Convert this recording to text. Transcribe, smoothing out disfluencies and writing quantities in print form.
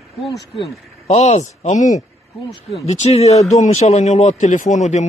Cum și când? Azi, amu. Cum și când? De ce domnul Șala ne-a luat telefonul de